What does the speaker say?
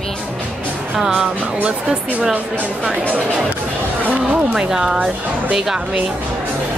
Let's go see what else we can find. Oh my god, they got me.